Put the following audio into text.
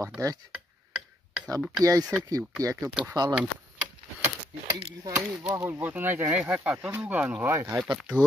Nordeste, sabe o que é isso aqui, o que é que eu tô falando. Isso aí, bota na internet, vai pra todo lugar, não vai? Vai pra todo.